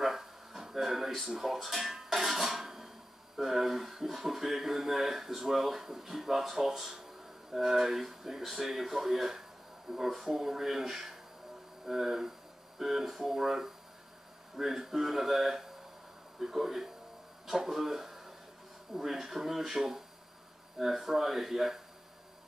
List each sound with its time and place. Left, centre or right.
0.0 s a sound: centre
1.3 s dishes: centre
3.3 s speech: centre